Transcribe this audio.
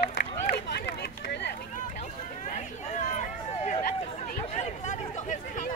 Did he want to make sure that we could tell who he was with those shorts? That's a statement. I'm glad he's got those.